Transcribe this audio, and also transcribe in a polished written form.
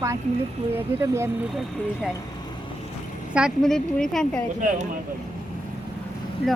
5 minute પૂરી, હજુ તો 2 minute જ પૂરી થાય. 7 મિનિટ પૂરી થાય ને ત્યારે. લો.